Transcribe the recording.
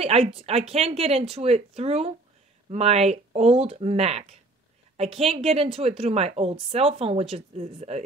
I can't get into it through my old Mac. I can't get into it through my old cell phone, which is